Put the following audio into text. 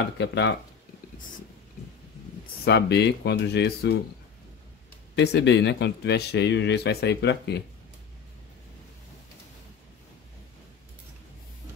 Que é pra saber quando o gesso perceber, né? Quando tiver cheio, o gesso vai sair por aqui.